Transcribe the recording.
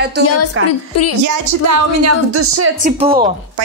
Улыбка. Я читаю, у меня в душе тепло.